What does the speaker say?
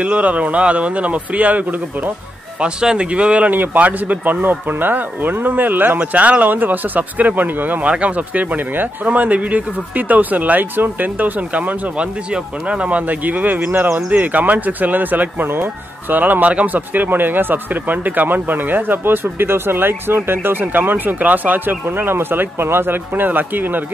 Silver arowana அதை வந்து நம்ம ஃப்ரீயாகவே கொடுக்க போகிறோம். ஃபஸ்ட்டாக இந்த கிவ்அவேல நீங்கள் பார்ட்டிசிபேட் பண்ணணும் அப்படின்னா ஒன்றுமே இல்லை, நம்ம சேனலை வந்து ஃபஸ்ட்டு சப்ஸ்கிரைப் பண்ணிக்கோங்க, மறக்காம சப்ஸ்கிரைப் பண்ணிடுங்க. அப்புறமா இந்த வீடியோக்கு 50,000 லைக்ஸும் 10,000 கமெண்ட்ஸும் வந்துச்சு அப்படின்னா நம்ம அந்த கிவ்அவே வின்னரை வந்து கமெண்ட் செக்ஷன்லேருந்து செலக்ட் பண்ணுவோம். ஸோ அதனால் மறக்காம சப்ஸ்கிரைப் பண்ணிடுங்க. சப்ஸ்கிரைப் பண்ணிட்டு கமெண்ட் பண்ணுங்க. சப்போஸ் 50,000 லைக்ஸும் 10,000 கமெண்ட்ஸும் கிராஸ் ஆச்சு அப்படின்னா நம்ம செலக்ட் பண்ணலாம். செலக்ட் பண்ணி அந்த லக்கி வின்னருக்கு